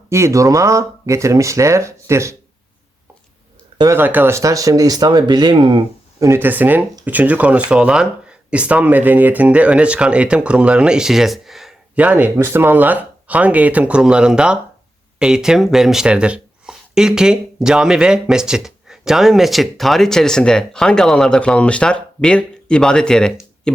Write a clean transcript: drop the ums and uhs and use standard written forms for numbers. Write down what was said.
iyi duruma getirmişlerdir. Evet arkadaşlar, şimdi İslam ve Bilim ünitesinin 3. konusu olan İslam medeniyetinde öne çıkan eğitim kurumlarını işleyeceğiz. Yani Müslümanlar hangi eğitim kurumlarında eğitim vermişlerdir? İlki cami ve mescit. Cami ve mescit tarih içerisinde hangi alanlarda kullanılmışlar? Bir, ibadet yeri.